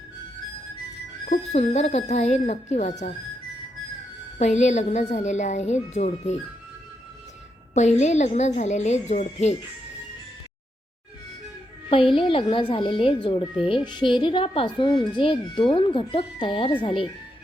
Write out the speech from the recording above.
खूप सुंदर कथा आहे, नक्की वाचा. पहिले लग्न झालेले आहे जोडपे. पहिले लग्न झालेले जोडपे. पहिले लग्न झालेले जोडपे. शरीरापासून जे दोन घटक तयार झाले.